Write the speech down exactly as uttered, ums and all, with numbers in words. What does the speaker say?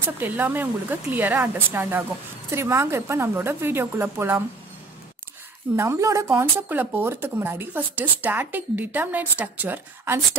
Concept எல்லாமே உங்களுக்கு கிளியராக அண்டர்ஸ்டாண்ட் ஆகும். சரி வாங்க இப்போ நம்மளோட வீடியோக்குள்ளே போகலாம். நம்மளோட கான்செப்ட்குள்ளே போகிறதுக்கு முன்னாடி first static determinate structure and.